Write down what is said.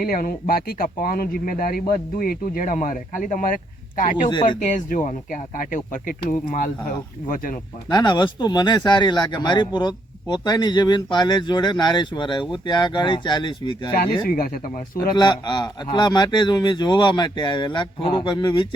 લેવાનું, બાકી કપાવાનું જિમ્મેદારી બધું A to Z અમારે. ખાલી તમારે કાંટે ઉપર કેશ જોવાનું કે આ કાંટે ઉપર કેટલું માલ થયો, વજન ઉપર. ના ના, વસ્તુ મને સારી લાગે. મારી પોતાની જમીન પાલેજ જોડે નારેશ્વર આવ્યું, ત્યાં આગળ 40 વીઘા છે. 40 વીઘા છે તમારે સુરતમાં. એટલા માટે જ અમે જોવા માટે આવેલા. થોડુંક અમે.